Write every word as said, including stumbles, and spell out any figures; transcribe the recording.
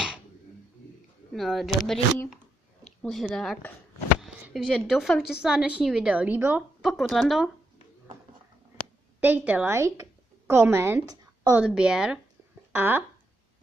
No dobrý, už tak. Takže doufám, že se vám dnešní video líbilo. Pokud ano, dejte like, koment, odběr a.